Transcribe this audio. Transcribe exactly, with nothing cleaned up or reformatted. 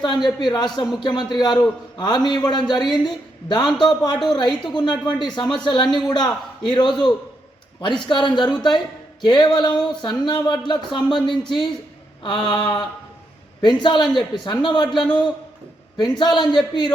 అని చెప్పి రాష్ట్ర ముఖ్యమంత్రి గారు హామీ ఇవ్వడం జరిగింది. దాంతోపాటు రైతుకున్నటువంటి సమస్యలన్నీ కూడా ఈరోజు పరిష్కారం జరుగుతాయి. కేవలం సన్న వడ్లకు సంబంధించి పెంచాలని చెప్పి, సన్న వడ్లను పెంచాలని చెప్పి.